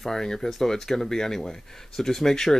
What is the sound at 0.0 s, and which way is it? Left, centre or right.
Speech, centre.